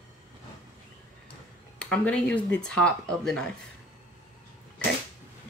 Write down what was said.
I'm gonna use the top of the knife. Okay.